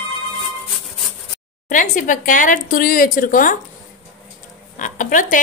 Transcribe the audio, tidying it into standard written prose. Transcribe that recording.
Friends, இப்போ carrot துருவி வச்சுருக்கோம். அப்புறம்